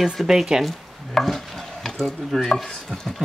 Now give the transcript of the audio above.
Is the bacon. Yeah, without the grease.